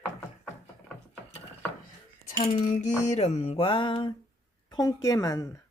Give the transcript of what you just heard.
참기름과 통깨만.